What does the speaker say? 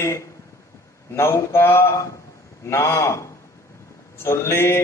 नौका, नाव, चुल्ली।